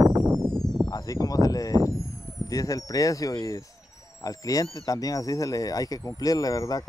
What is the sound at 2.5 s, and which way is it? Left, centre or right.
Speech, left.